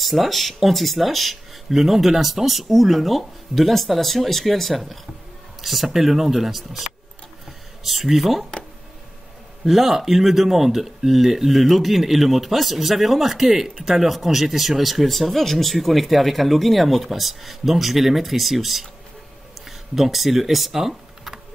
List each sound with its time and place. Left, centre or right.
0.0 s speech: centre
9.7 s speech: centre
20.0 s speech: centre